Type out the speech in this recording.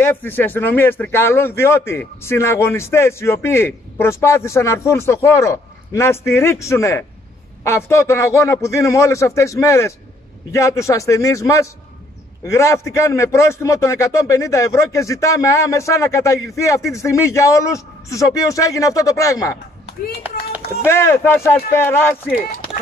Διεύθυνση Αστυνομίας Τρικάλων, διότι συναγωνιστές οι οποίοι προσπάθησαν να έρθουν στο χώρο να στηρίξουν αυτό τον αγώνα που δίνουμε όλες αυτές τις μέρες για τους ασθενείς μας, γράφτηκαν με πρόστιμο των 150 ευρώ και ζητάμε άμεσα να καταγγελθεί αυτή τη στιγμή για όλους στους οποίους έγινε αυτό το πράγμα. Δεν θα σας περάσει.